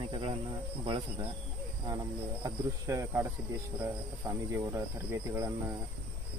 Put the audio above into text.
ರಾಸಾಯನಿಕಗಳನ್ನು ಬಳಸದ ನಮ್ಮದು ಅದೃಶ್ಯ ಕಾಡಸಿದ್ದೇಶ್ವರ ಸ್ವಾಮೀಜಿಯವರ ತರಬೇತಿಗಳನ್ನು.